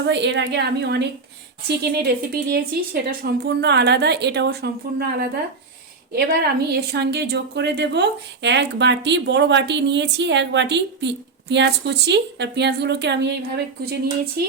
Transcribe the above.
এর আগে আমি অনেক চিকেনের রেসিপি দিয়েছি, সেটা সম্পূর্ণ আলাদা, এটাও সম্পূর্ণ আলাদা। এবার আমি এর সঙ্গে যোগ করে দেব এক বাটি, বড় বাটি নিয়েছি, এক বাটি পেঁয়াজ কুচি। আর পেঁয়াজগুলোকে আমি এইভাবে কুচে নিয়েছি।